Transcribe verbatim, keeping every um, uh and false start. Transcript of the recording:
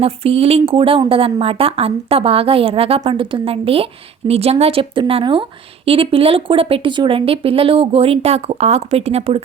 Feeling కూడా ఉండదన్నమాట. అంత బాగా ఎర్రగా పండుతుందండి. నిజంగా చెప్తున్నాను, ఇది పిల్లలకు కూడా పెట్టి చూడండి. పిల్లలు గోరింటాకు ఆకు పెట్టినప్పుడు.